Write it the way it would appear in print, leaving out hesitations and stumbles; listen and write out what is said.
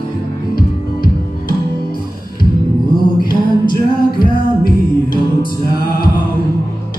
我看着个猕猴桃。